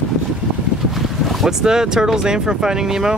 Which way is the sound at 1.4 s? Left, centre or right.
Centre.